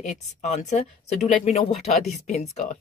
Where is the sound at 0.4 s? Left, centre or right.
Left.